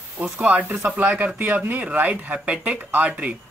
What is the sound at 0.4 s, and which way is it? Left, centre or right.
Speech, right.